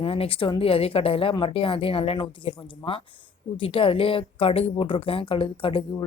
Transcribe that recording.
Next வந்து அதே கடாயில் மறுபடியும் அதே நல்லெண்ணெய் ஊற்றிக்கிறேன். கொஞ்சமாக ஊற்றிட்டு அதிலே கடுகு போட்டிருக்கேன். கடுகு.